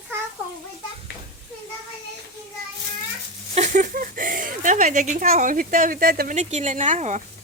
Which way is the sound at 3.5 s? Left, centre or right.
Right.